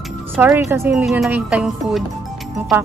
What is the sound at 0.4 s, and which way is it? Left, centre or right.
Speech, centre.